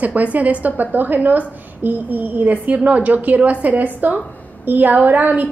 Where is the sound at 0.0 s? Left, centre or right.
Right.